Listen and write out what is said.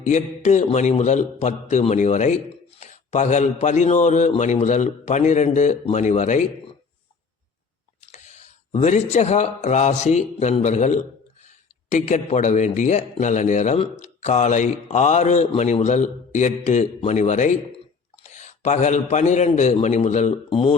8 மணி முதல் 10 மணி வரை, பகல் 11 மணி முதல் 12 மணி வரை. விருச்சக ராசி நண்பர்கள் டிக்கெட் போட வேண்டிய நல்ல நேரம் காலை 6 மணி முதல் 8 மணி வரை, பகல் 12 மணி முதல் 3.